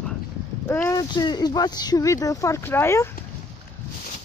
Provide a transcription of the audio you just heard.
Znači, izbacit ću video Far Cry-a.